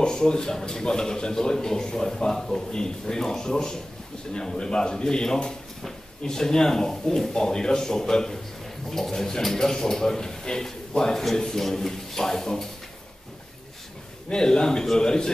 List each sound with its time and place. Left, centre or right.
0.0 s speech: centre
14.3 s speech: centre